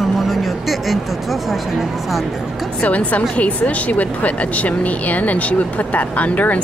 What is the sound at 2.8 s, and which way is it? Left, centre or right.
Speech, left.